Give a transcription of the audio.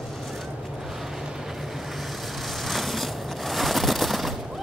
(no speech)